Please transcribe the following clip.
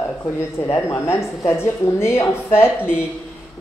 Colliot-Thélène, moi-même, c'est-à-dire on est en fait les